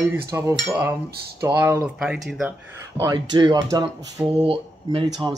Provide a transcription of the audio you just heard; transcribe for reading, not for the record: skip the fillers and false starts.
This type of style of painting that I do. I've done it before many times.